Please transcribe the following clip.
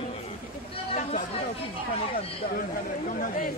找不到自己看都看不到。刚开始。